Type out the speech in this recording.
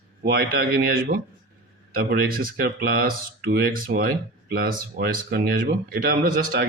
ওয়াইটা আগে নিয়ে আসবো, তারপর x square plus two x y plus y square নিয়ে আসবো। এটা আমরা জাস্ট আগে।